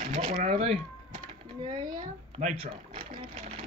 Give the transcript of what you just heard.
And what one are they? Nitro. Nitro. Nitro.